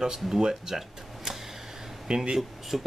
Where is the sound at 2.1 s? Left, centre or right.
Right.